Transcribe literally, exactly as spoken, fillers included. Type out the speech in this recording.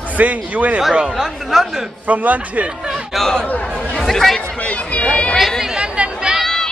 See, you in it, bro. London, London. From London. Yo, this chick's crazy. Crazy London bitch.